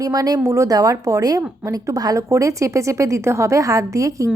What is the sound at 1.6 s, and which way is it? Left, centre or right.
Speech, right.